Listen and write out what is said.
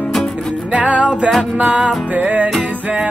And now that my bed is